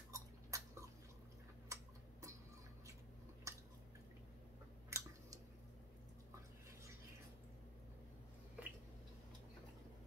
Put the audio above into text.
(no speech)